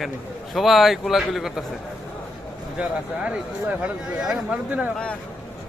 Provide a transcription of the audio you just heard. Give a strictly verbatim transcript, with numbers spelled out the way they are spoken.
সবাই কোলাকুলি করতেছে যারা আছে। আরে কোলায় ভাড়া, আরে মানুষ।